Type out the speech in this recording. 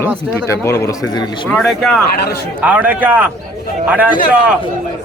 দুইটা বড় বড় সাইজের ইলিশ মাছ। 15 টাকা, 18 টাকা, 1800।